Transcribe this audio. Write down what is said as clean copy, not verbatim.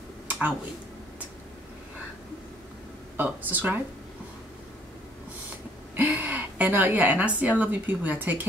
I'll wait. Oh, subscribe. And yeah, and I see I love you people. I take care.